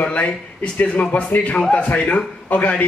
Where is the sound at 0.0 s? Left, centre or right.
Left.